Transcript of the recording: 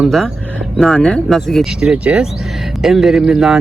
Nane nasıl yetiştireceğiz? En verimli nane.